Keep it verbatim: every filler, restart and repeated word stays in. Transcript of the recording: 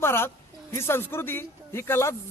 ही संस्कृती, ही कला.